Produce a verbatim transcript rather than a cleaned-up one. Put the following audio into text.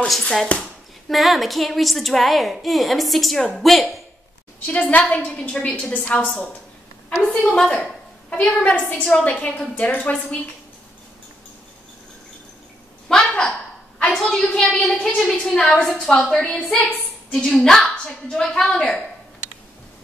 What she said? Mom, I can't reach the dryer. Eh, I'm a six-year-old wimp. She does nothing to contribute to this household. I'm a single mother. Have you ever met a six-year-old that can't cook dinner twice a week? Monica, I told you you can't be in the kitchen between the hours of twelve thirty and six. Did you not check the joint calendar?